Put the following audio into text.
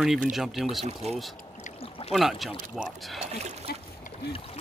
Even jumped in with some clothes. Or not jumped, walked.